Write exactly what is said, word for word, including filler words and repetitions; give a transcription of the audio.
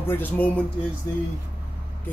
Greatest moment is the